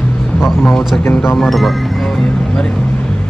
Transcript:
Pak, mau check-in kamar, Pak. Oh iya, mari.